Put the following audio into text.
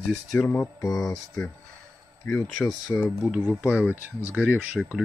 Здесь термопасты. И вот сейчас буду выпаивать сгоревшие ключи.